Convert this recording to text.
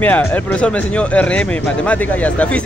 Mira, el profesor me enseñó RM, matemática y hasta física.